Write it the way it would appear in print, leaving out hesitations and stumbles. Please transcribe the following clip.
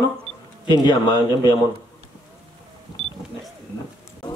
Tindi amange, mbuya mono.